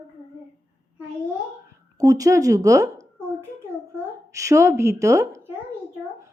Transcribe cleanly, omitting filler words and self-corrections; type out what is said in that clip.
কুচযুগ শোভিত।